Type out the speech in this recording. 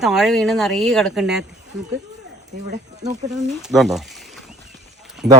താഴെ വീണ് നിറയെ കിടക്കണ്ടേ. നമുക്ക് ഇവിടെ നോക്കിട്ട്. ഇതുണ്ടോ?